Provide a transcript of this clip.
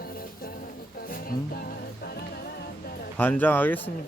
응? 반장하겠습니다.